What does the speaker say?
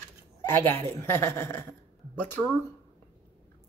I got it. Butter.